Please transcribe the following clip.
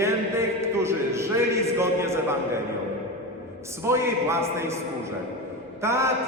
Świętych, którzy żyli zgodnie z Ewangelią w swojej własnej skórze. Tak.